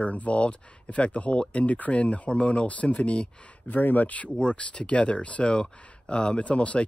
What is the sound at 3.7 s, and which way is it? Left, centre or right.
Speech, left.